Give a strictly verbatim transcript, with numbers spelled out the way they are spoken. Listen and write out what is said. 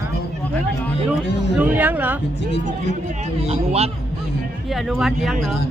ลุงลุงเลี้ยงเหรอ อนุวัฒน์ พี่อนุวัฒน์เลี้ยงเหรอ?